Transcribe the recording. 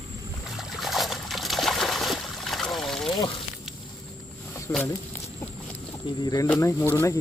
చూడండి, ఇది 2 ఉన్నాయి, 3 ఉన్నాయి.